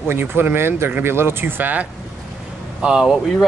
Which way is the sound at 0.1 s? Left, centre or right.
Right.